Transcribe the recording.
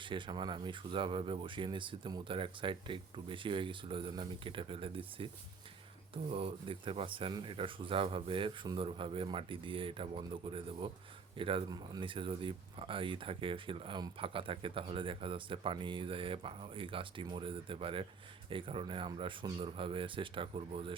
সে সমান আমি সোজাভাবে বসিয়ে নিচ্ছি। তো মুতার এক সাইডটা একটু বেশি হয়ে গেছিলো, ওই জন্য আমি কেটে ফেলে দিচ্ছি। তো দেখতে পাচ্ছেন এটা সোজাভাবে সুন্দরভাবে মাটি দিয়ে এটা বন্ধ করে দেব। এটা নিচে যদি ই থাকে, ফাঁকা থাকে, তাহলে দেখা যাচ্ছে পানি যায় এই গাছটি মরে যেতে পারে। এই কারণে আমরা সুন্দরভাবে চেষ্টা করব যে।